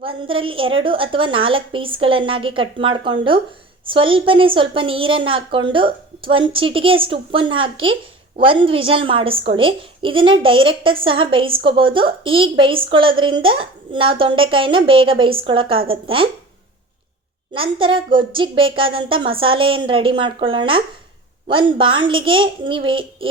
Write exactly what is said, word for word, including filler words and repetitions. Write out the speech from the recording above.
ಒಂದರಲ್ಲಿ ಎರಡು ಅಥವಾ ನಾಲ್ಕು ಪೀಸ್ಗಳನ್ನಾಗಿ ಕಟ್ ಮಾಡಿಕೊಂಡು ಸ್ವಲ್ಪನೇ ಸ್ವಲ್ಪ ನೀರನ್ನು ಹಾಕ್ಕೊಂಡು ಒಂದು ಚಿಟಿಕೆಯಷ್ಟು ಉಪ್ಪನ್ನು ಹಾಕಿ ಒಂದು ವಿಷಲ್ ಮಾಡಿಸ್ಕೊಳ್ಳಿ. ಇದನ್ನು ಡೈರೆಕ್ಟಾಗಿ ಸಹ ಬೇಯಿಸ್ಕೋಬೋದು. ಈಗ ಬೇಯಿಸ್ಕೊಳ್ಳೋದ್ರಿಂದ ನಾವು ತೊಂಡೆಕಾಯಿನ ಬೇಗ ಬೇಯಿಸ್ಕೊಳ್ಳೋಕ್ಕಾಗತ್ತೆ. ನಂತರ ಗೊಜ್ಜಿಗೆ ಬೇಕಾದಂಥ ಮಸಾಲೆಯನ್ನು ರೆಡಿ ಮಾಡ್ಕೊಳ್ಳೋಣ. ಒಂದು ಬಾಣಲಿಗೆ ನೀವು.